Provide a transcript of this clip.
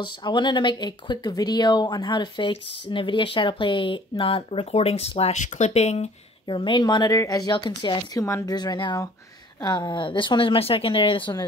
I wanted to make a quick video on how to fix NVIDIA Shadowplay not recording slash clipping your main monitor. As y'all can see, I have two monitors right now. This one is my secondary, this one